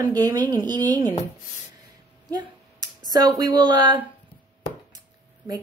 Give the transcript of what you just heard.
Gaming and eating and yeah. So we will make